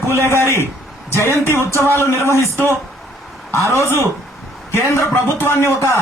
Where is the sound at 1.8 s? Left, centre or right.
Left.